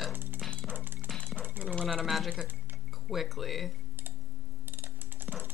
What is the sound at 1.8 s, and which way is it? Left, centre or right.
Sewing machine, centre.